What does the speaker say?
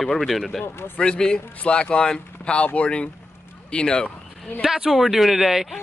What are we doing today? Frisbee, slackline, paddleboarding, Eno. That's what we're doing today.